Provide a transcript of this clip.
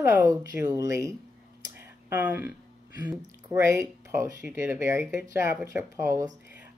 Hello, Julie. Great post. You did a very good job with your post.